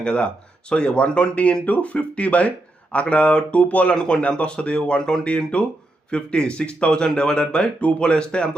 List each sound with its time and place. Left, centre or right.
0.0 s speech: left
3.9 s speech: centre